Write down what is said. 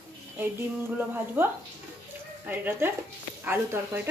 এই ডিমগুলো ভাজবো আর এটাতে আলু তরকারিটা।